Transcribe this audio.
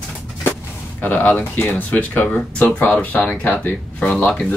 Got an Allen key and a switch cover. So proud of Sean and Kathy for unlocking this.